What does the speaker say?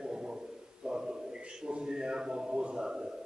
Tartott expozéjában hozzátette.